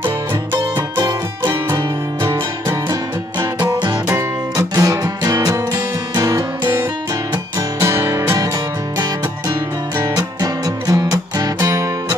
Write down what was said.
(no speech)